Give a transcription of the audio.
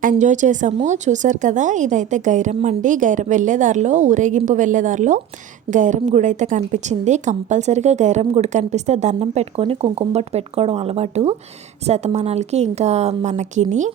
Enjoy చేసాము. చూసారు కదా, ఇదైతే గైరమ్మ అండి. గైరం వెళ్ళేదారిలో, ఊరేగింపు వెళ్ళేదారిలో గైరం గుడి అయితే కనిపించింది. కంపల్సరీగా గైరం గుడి కనిపిస్తే దండం పెట్టుకొని కుంకుమ బొట్టు పెట్టుకోవడం అలవాటు శతమానాలకి ఇంకా మనకిని.